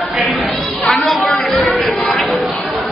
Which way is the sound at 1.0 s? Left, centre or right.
Centre.